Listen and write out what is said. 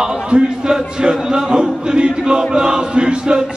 Als het huus het schudt, dan hoeft het niet te kloppen. Als het huus het.